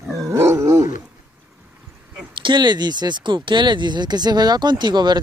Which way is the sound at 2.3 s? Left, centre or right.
Right.